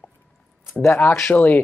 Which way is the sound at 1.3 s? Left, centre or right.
Left.